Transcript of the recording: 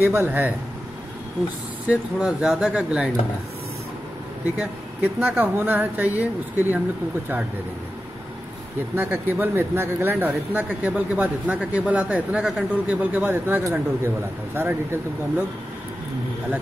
Cable है उससे थोड़ा ज़्यादा का ग्लैंड होना है, ठीक है। कितना का होना है चाहिए उसके लिए हम लोग तुमको चार्ट दे देंगे। इतना का केबल में इतना का ग्लैंड, और इतना का केबल के बाद इतना का केबल आता है, इतना का कंट्रोल केबल के बाद इतना का कंट्रोल केबल आता है। सारा डिटेल तुमको हम लोग अलग।